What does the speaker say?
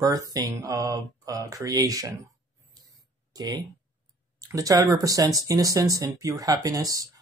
birthing of creation. Okay. The child represents innocence and pure happiness.